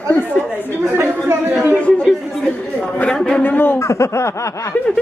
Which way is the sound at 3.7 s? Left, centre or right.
Left.